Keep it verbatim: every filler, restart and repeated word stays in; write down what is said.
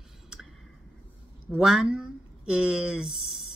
One is